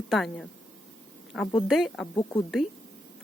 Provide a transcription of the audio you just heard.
Питання: або де, або куди.